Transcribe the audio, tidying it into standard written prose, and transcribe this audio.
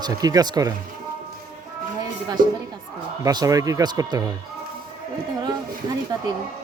আচ্ছা, কি কাজ করেন? ভাই ওই যে বাসা বাড়ি কাজ করে। বাসা বাড়ি কি কাজ করতে হয়? ওই ধরো হাঁড়ি পাতিল।